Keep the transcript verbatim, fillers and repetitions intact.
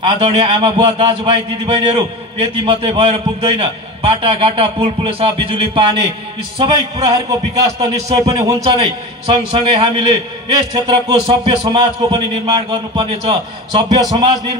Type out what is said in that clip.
आदरणीय आमा बुवा, दाजुभाइ, दिदीबहिनीहरू, यति मात्रै भएर पुग्दैन। बाटाघाटा, पुल पुलेसा, बिजुली, पानी, यी सबै कुराहरूको विकास त निश्चय पनि हुन्छ नै। सँगसँगै हामीले यस क्षेत्रको सभ्य समाजको पनि निर्माण गर्नुपर्नेछ। सभ्य समाज निर्माण।